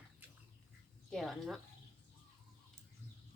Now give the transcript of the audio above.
แจ่วอันนั้นเนาะ.